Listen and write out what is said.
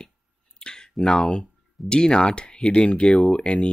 Now Dnart, he didn't give any